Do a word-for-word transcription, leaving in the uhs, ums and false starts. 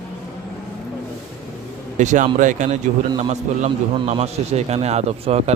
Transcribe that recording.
এসে আমরা এখানে জোহরের নামাজ পড়লাম। জোহর নামাজ শেষে এখানে আদব সহকারে।